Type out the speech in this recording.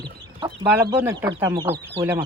ബൾബൊന്നും ഇട്ടെടുത്താൽ നമുക്ക് ഒക്കൂല.